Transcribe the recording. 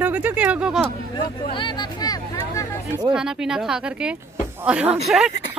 हो चुके हो को खाना पीना खा करके और हम।